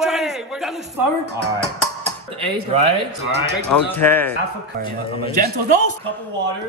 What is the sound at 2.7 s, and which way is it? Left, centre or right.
Speech, centre.